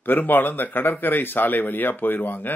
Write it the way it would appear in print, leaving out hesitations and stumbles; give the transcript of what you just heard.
பெரும்பாலும் இந்த கடற்கரை சாலை வழியா போயிருவாங்க.